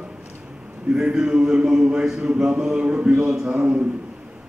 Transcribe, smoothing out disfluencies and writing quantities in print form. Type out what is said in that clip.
ఈ రెడ్డిలు, వెల్మలు, వైశ్యులు, బ్రాహ్మణులు కూడా బీదవాళ్ళు చాలా మంది ఉంటారు.